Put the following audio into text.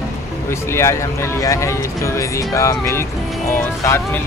तो इसलिए आज हमने लिया है ये स्ट्रॉबेरी का मिल्क और साथ में।